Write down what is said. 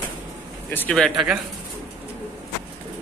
इसकी बैठक है।